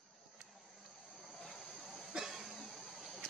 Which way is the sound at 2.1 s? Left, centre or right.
Right.